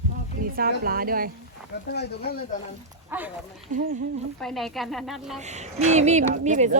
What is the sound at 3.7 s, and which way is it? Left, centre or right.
Speech, right.